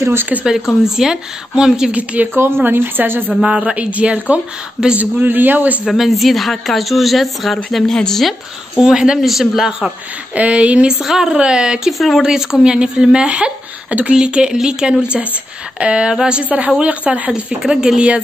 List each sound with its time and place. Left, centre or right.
0.0 s speech: right
0.8 s speech: centre
2.3 s a woman's voice: right
3.4 s speech: centre
4.9 s speech: right
5.9 s speech: centre
10.3 s speech: right
11.0 s speech: centre; by 17.3 s right
17.6 s speech: centre